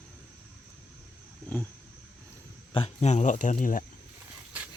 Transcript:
ไป ย่างเลาะแถวนี้แหละ